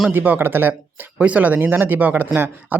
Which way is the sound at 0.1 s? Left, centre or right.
Right.